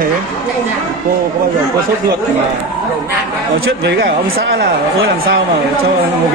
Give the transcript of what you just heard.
Thế cô có bao giờ cô sốt ruột mà nói chuyện với cả ông xã là ôi làm sao mà cho.